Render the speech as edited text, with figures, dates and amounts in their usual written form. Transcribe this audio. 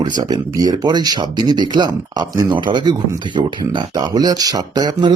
মরে যাবেন। বিয়ের পর এই 7 দিনই দেখলাম আপনি 9টার আগে ঘুম থেকে ওঠেন না, তাহলে আজ 7টায় আপনার।